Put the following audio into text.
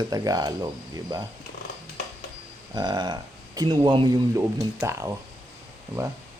Tagalog, di ba? Kinuha mo yung loob ng tao, di ba?